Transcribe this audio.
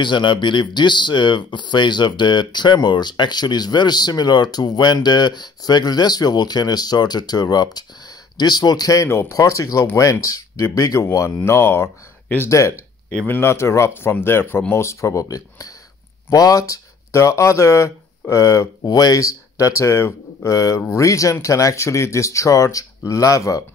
And I believe this phase of the tremors actually is very similar to when the Fagradalsfjall volcano started to erupt. This volcano, particular vent, the bigger one, Nar, is dead. It will not erupt from there, most probably. But there are other ways that a region can actually discharge lava.